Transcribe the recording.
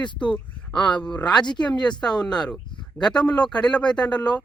రాజకీయం చేస్తూ ఉన్నారు. గతంలో కడిలపై తండలో.